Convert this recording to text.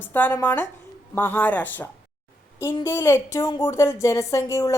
സംസ്ഥാനമാണ് മഹാരാഷ്ട്ര. ഇന്ത്യയിൽ ഏറ്റവും കൂടുതൽ ജനസംഖ്യയുള്ള